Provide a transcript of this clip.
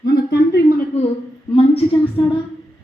మన తండ్రి మనకు మంచి చేస్తాడా?